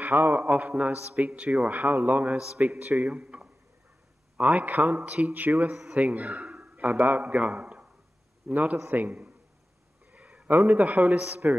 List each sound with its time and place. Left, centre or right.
0.0 s a man's voice: right
2.3 s a man's voice: centre
2.6 s a man's voice: right
4.6 s a man's voice: right
10.1 s a sound: right
10.7 s a man's voice: right
11.2 s a woman's voice: right